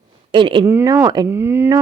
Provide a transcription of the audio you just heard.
ఎన్నో ఎన్నో.